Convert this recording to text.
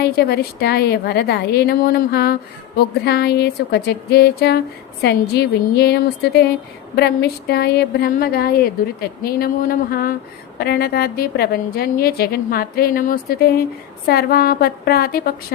చ వరిష్ఠాయ వరదాయే నమో నమః. ఉగ్రాయే సుఖజగ్జే చ సంజీవిన్యే నమస్తుతే. బ్రహ్మిష్టాయే బ్రహ్మదాయే దురితగ్నే నమో నమః. ప్రణతాద్ది ప్రపంచన్యే జగన్మాత్రే నమోస్తుతే. సర్వాపత్ప్రాతిపక్ష.